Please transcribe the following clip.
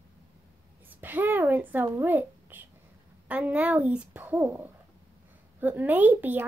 His parents are rich, and now he's poor. But maybe